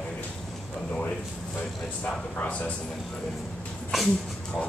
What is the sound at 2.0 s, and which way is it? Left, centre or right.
Speech, left.